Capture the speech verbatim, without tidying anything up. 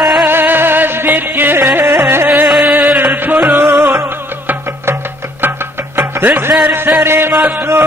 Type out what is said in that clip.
Bir kir puru Serseri mazlum.